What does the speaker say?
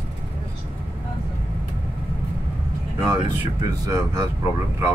Yeah, this ship is has problem.